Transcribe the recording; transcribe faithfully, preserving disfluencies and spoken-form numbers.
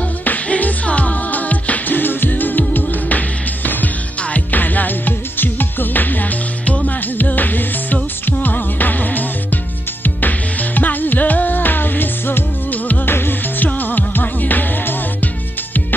It's hard to do. I cannot let you go now, for my love is so strong. My love is so strong.